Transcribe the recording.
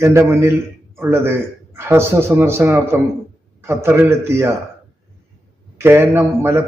എന്റെ മുന്നിൽ ഉള്ളത് ഹ്രസ്വ സന്ദർശനാർത്ഥം ഖത്തറിലെത്തിയ KNM.